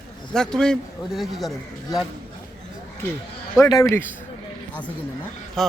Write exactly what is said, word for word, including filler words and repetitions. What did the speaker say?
দেখ তুমি। ওইটা কি করে ব্লাড? কি ওই ডায়াবেটিক্স আছে কিনা না? হ্যাঁ।